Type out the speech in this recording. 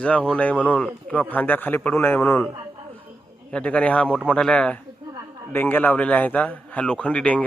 इजा होऊ नये म्हणून किंवा फांद्या खाली पडू नये म्हणून या ठिकाणी हा मोठमोठ्या डेंग्या लावलेल्या आहेत. हा लोखंडी डेंग्या.